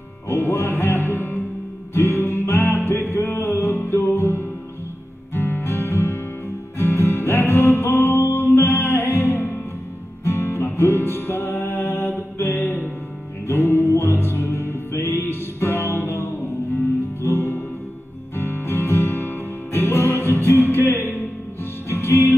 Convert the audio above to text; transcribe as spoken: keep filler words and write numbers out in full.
Oh, what happened to my pickup doors? That love on my head, my boots by the bed, and old what's her face sprawled on the floor. It was a two-case tequila.